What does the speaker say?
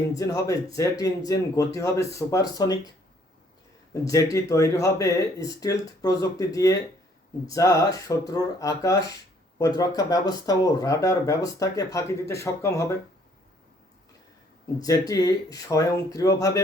Engine হবে jet engine, গতি হবে সুপারসনিক, যেটি তৈরি হবে স্টিলথ প্রযুক্তি দিয়ে, যা শত্রুর আকাশ প্রতিরক্ষা ব্যবস্থা ও রাডার ব্যবস্থাকে ফাঁকি দিতে সক্ষম হবে, যেটি স্বয়ংক্রিয়ভাবে।